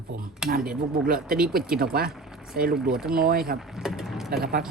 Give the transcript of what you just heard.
ผมน้ำเดือดบุกๆแล้วจะรีบไปกินออกมาใส่ลูกโดดจังน้อยครับ แล้วก็ผัก